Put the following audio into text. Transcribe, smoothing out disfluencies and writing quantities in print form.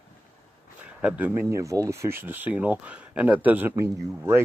Have dominion of all the fish of the sea and all. And that doesn't mean you